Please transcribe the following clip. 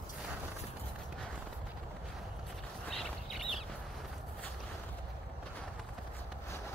(no speech)